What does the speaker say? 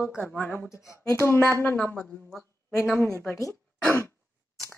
करवाना मुझे, नहीं तो मैं अपना नाम बदलूंगा। मेरा नाम निर्भय, ठीक।